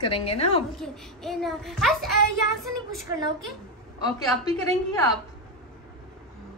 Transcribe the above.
करेंगे ना आप? ओके, इन यहाँ से नहीं पुश करना, ओके? ओके, आप भी करेंगी आप?